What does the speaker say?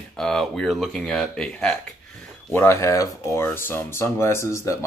We are looking at a hack. What I have are some sunglasses that my